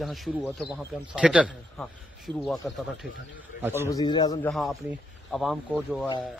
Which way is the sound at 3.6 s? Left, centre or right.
Centre.